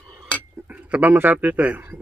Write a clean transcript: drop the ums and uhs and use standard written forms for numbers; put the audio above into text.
Sobrang masarap dito eh.